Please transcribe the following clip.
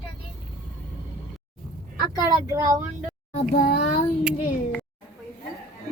అక్కడ గ్రౌండ్ బాగుంది.